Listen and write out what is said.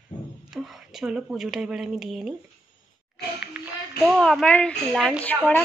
তো চলো পুজোটা এবার আমি দিয়ে নিই। তো আমার লাঞ্চ করা।